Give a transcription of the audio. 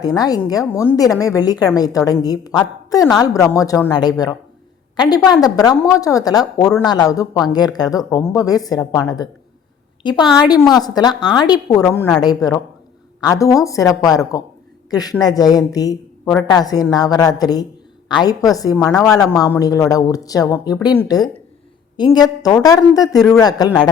பார்த்தீங்கன்னா இங்கே முன்தினமே வெள்ளிக்கிழமை தொடங்கி 10 நாள் பிரம்மோற்சவம் நடைபெறும். கண்டிப்பாக அந்த பிரம்மோற்சவத்தில் ஒரு நாளாவது பங்கேற்கிறது ரொம்பவே சிறப்பானது. இப்போ ஆடி மாதத்தில் ஆடிப்பூரம் நடைபெறும், அதுவும் சிறப்பாக இருக்கும். கிருஷ்ண ஜெயந்தி, புரட்டாசி நவராத்திரி, ஐப்பசி மணவாள மாமுனிகளோட உற்சவம் இப்படின்ட்டு இங்கே தொடர்ந்து திருவிழாக்கள்.